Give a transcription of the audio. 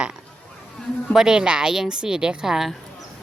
บ่ได้หลายจั่งซี้เด้อค่ะ